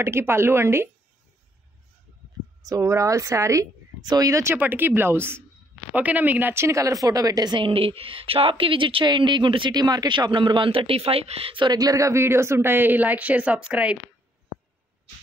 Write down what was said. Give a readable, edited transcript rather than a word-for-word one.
వచ్చేపటికి పళ్ళు అండి. So overall sari. So ఇది వచ్చేపటికి బ్లౌజ్. ఓకేనా? మీకు నచ్చిన కలర్ ఫోటో పెట్టేసేయండి. షాప్కి విజిట్ చేయండి, Guntur city market, shop number 135. So రెగ్యులర్గా వీడియోస్ ఉంటాయి. Like, share, subscribe.